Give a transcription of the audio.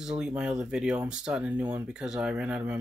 Delete my other video. I'm starting a new one because I ran out of memory.